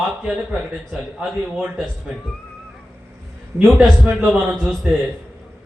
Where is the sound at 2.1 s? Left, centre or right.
Centre.